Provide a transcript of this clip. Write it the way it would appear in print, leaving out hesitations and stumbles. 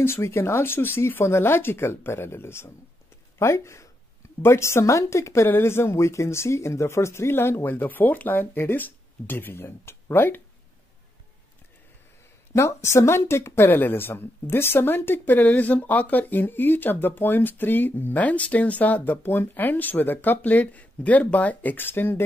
We can also see phonological parallelism, right? But semantic parallelism we can see in the first three lines, while the fourth line it is deviant, right? Now, semantic parallelism. This semantic parallelism occurs in each of the poem's three main stanza. The poem ends with a couplet, thereby extending.